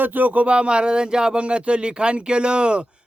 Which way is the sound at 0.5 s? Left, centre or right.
Right.